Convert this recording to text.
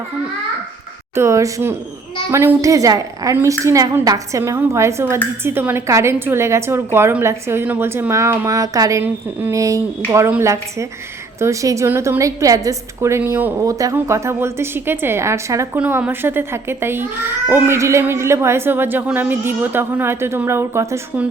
তখন তো মানে উঠে যায়। আর মিষ্টি না এখন ডাকছে, আমি এখন ভয়েস ওভার দিচ্ছি তো, মানে কারেন্ট চলে গেছে, ওর গরম লাগছে, ওই জন্য বলছে মা মা কারেন্ট নেই, গরম লাগছে। তো সেই জন্য তোমরা একটু অ্যাডজাস্ট করে নিও। ও তো এখন কথা বলতে শিখেছে, আর সারাক্ষণ ও আমার সাথে থাকে, তাই ও মিডিলে মিডিলে ভয়েস ওভার যখন আমি দিব তখন হয়তো তোমরা ওর কথা।